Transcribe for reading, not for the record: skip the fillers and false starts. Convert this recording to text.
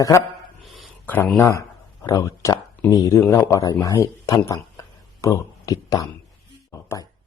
นะครับ ครั้งหน้าเราจะมีเรื่องเล่าอะไรมาให้ท่านฟัง โปรดติดตามต่อไป